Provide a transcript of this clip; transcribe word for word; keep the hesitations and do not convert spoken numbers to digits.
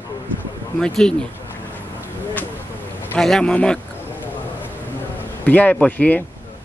Μακίνια. Παλιά Μαμάκ. Ποια εποχή;